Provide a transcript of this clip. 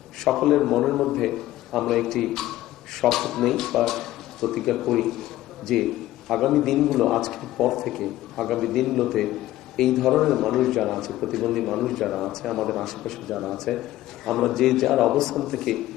সকলের মনের মধ্যে আমরা একটি শপথ নেই বা প্রতিজ্ঞা করি যে আগামী দিনগুলো, আজকের পর থেকে আগামী দিনগুলোতে এই ধরনের মানুষ যারা আছে, প্রতিবন্ধী মানুষ যারা আছে, আমাদের আশেপাশে যারা আছে, আমরা যে যার অবস্থান থেকে।